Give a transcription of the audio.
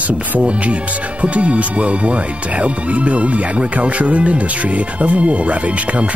And Ford Jeeps put to use worldwide to help rebuild the agriculture and industry of war-ravaged countries.